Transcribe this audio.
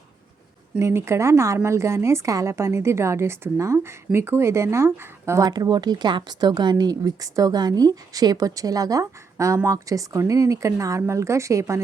నేను ఇక్కడ నార్మల్గానే స్కాలప్ అనేది డ్రా చేస్తున్నా. మీకు ఏదైనా వాటర్ బాటిల్ క్యాప్స్తో కానీ విక్స్తో కానీ షేప్ వచ్చేలాగా మార్క్ చేసుకోండి. నేను ఇక్కడ నార్మల్గా షేప్ అనేది.